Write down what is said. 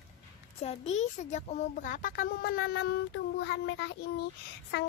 Jadi, sejak umur berapa kamu menanam tumbuhan merah ini? Sangat